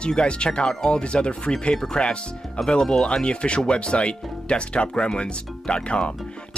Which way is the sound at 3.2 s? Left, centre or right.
Left.